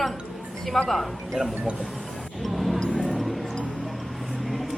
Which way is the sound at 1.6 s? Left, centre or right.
Centre.